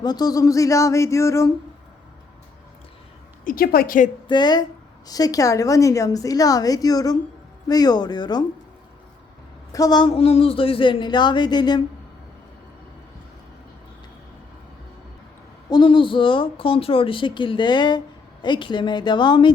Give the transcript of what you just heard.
Tozumuzu ilave ediyorum. 2 pakette şekerli vanilyamızı ilave ediyorum ve yoğuruyorum. Kalan unumuzu da üzerine ilave edelim. Unumuzu kontrollü şekilde eklemeye devam ediyoruz.